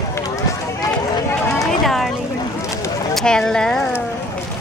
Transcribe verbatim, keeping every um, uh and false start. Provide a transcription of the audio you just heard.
Hi, darling. Hello.